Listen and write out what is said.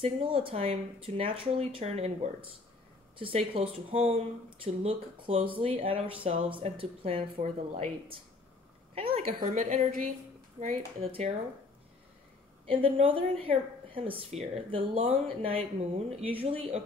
Signal a time to naturally turn inwards, to stay close to home, to look closely at ourselves, and to plan for the light. Kind of like a hermit energy, right? In the tarot. In the northern hemisphere, the long night moon usually